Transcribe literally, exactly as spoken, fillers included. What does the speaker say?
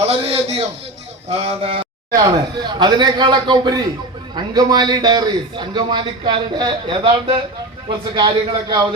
വളരെയധികം ആ, ആണ്. അതിനേക്കാളൊക്കെ ഉപരി അങ്കമാലി ഡയറീസ്, അങ്കമാലിക്കാരുടെ ഏതാണ്ട് കുറച്ച് കാര്യങ്ങളൊക്കെ.